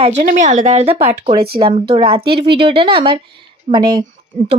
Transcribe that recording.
তাই জন্য আমি আলাদা আলাদা পার্ট করেছিলাম। তো রাতের ভিডিওটা না আমার মানে।